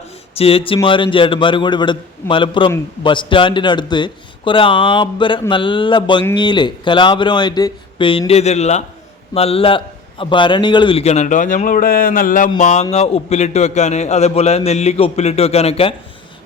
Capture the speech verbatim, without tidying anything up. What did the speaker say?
ചേച്ചിമാരും ചേട്ടന്മാരും കൂടി ഇവിടെ മലപ്പുറം ബസ് സ്റ്റാൻഡിനടുത്ത് കുറേ ആഭര നല്ല ഭംഗിയിൽ കലാപരമായിട്ട് പെയിൻറ് ചെയ്തിട്ടുള്ള നല്ല ഭരണികൾ വിൽക്കണം കേട്ടോ. നമ്മളിവിടെ നല്ല മാങ്ങ ഉപ്പിലിട്ട് വെക്കാൻ, അതേപോലെ നെല്ലിക്ക ഉപ്പിലിട്ട് വെക്കാനൊക്കെ.